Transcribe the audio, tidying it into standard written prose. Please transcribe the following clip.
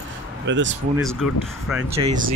Wetherspoon is good franchisee.